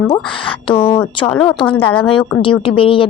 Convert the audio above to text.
তো চলো, তোমাদের দাদাভাইও ডিউটি বেরিয়ে যাবে।